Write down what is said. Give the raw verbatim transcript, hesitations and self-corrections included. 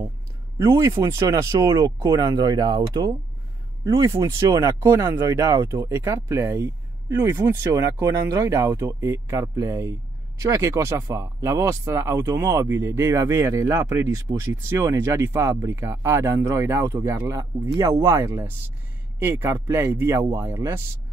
Lui funziona solo con Android Auto, lui funziona con Android Auto e CarPlay, lui funziona con Android Auto e CarPlay. Cioè, che cosa fa? La vostra automobile deve avere la predisposizione già di fabbrica ad Android Auto via, via wireless e CarPlay via wireless.